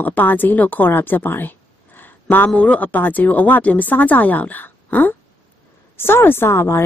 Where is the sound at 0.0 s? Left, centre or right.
Left.